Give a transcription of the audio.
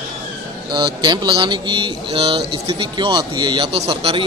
Camp लगाने की स्थिति क्यों आती है? या तो सरकारी